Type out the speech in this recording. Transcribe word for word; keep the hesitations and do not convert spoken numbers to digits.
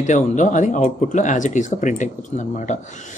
ఉందో అది అవుట్పుట్లో యాజ్ it ఈస్గా ప్రింట్ అయిపోతుంది అనమాట.